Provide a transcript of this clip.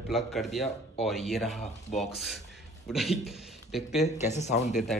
Plug कर दिया और ये रहा बॉक्स। देखते हैं कैसे साउंड देता है।